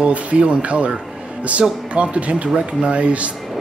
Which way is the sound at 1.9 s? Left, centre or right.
Right.